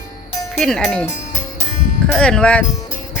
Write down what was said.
พิณอันนี้ เขาเอิ้นว่า